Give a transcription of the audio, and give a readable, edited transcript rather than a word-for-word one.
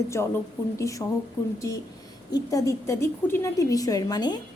চলক কোনটি, সহগ কোনটি, ইত্যাদি ইত্যাদি খুঁটিনাটি বিষয়ের, মানে।